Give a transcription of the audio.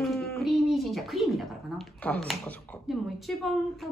クリーミージンジャー、クリーミーだからかな。か、そっかそっか。でも一番多